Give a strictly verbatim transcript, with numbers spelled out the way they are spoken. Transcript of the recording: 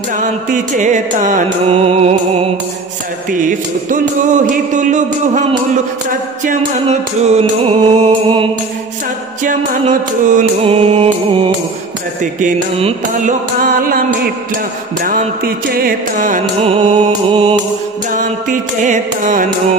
భ్రాంతి చేతాను. సతీసుతులు హితులు గృహములు సత్యమనుచును సత్యమనుచును. బ్రతికినంతలో కాలమిట్ల భ్రాంతి చేతాను భ్రాంతి చేతాను.